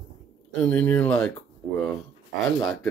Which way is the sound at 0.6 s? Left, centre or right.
Centre.